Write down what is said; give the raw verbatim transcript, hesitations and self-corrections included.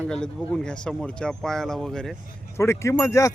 सांगायलेत, बघून घ्या समोरच्या पायाला वगैरे. थोडी किंमत जास्त.